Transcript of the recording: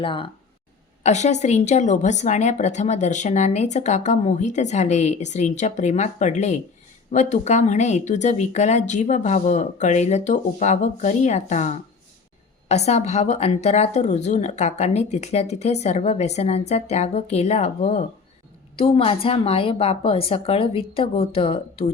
अशा श्रींच्या लोभसवाण्या प्रथम दर्शनानेच काका मोहित झाले. श्रींच्या प्रेमात पडले व तुका म्हणे तुज विकला जीवभाव, कळेल तो उपाव करी आता. असा भाव अंतरात रुजून काकांनी तिथल्या तिथे सर्व व्यसनांचा त्याग केला व तू माझा मायबाप सकळ वित्त गोत. तू.